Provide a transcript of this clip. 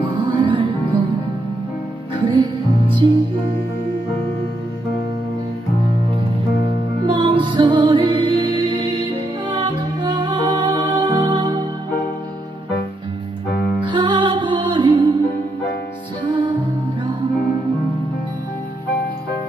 말할 걸 그랬지. 망설이다가 가버린 사랑.